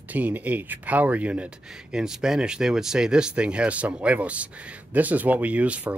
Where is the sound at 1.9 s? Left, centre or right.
Centre.